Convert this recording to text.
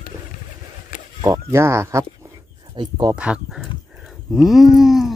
เกาะหญ้าครับ ไอ้เกาะผัก